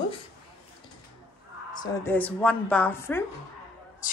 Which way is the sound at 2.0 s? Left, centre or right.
Centre.